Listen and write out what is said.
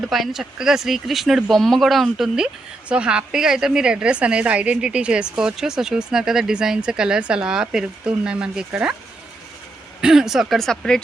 పైన చక్కగా శ్రీకృష్ణుడి బొమ్మ కూడా ఉంటుంది. సో హ్యాపీగా అయితే మీరు అడ్రస్ అనేది ఐడెంటిటీ చేసుకోవచ్చు. సో చూస్తున్నారు కదా, డిజైన్స్, కలర్స్ అలా పెరుగుతూ ఉన్నాయి మనకి ఇక్కడ. సో అక్కడ సపరేట్.